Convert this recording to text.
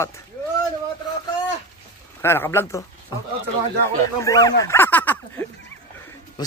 Yun, mga tropa! Ah, naka-vlog to. Shout out sa mga jackal ng Buwana.